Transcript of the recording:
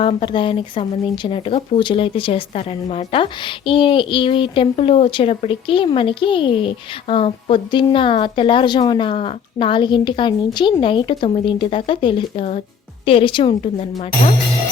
సాంప్రదాయానికి సంబంధించినట్టుగా పూజలు అయితే చేస్తారనమాట. ఈ ఈ టెంపుల్ వచ్చేటప్పటికి మనకి పొద్దున్న తెల్లారుజామున 4 కాడి నుంచి నైట్ 9 దాకా తెరిచి ఉంటుందన్నమాట.